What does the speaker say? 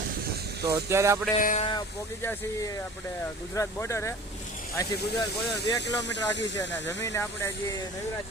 તો અત્યારે આપણે પહોંચી ગયા છીએ આપણે ગુજરાત બોર્ડરે. અહીંથી ગુજરાત બોર્ડર 2 કિલોમીટર આગી છે અને જમીન આપણે હજી નવરા.